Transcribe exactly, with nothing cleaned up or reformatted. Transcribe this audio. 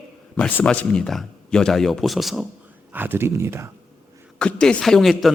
말씀하십니다. 여자여 보소서, 아들입니다. 그때 사용했던